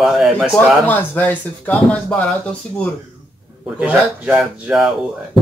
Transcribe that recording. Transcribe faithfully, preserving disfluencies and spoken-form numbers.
É mais E quanto caro. Mais velho você ficar, mais barato é o seguro. Porque já, já, já o-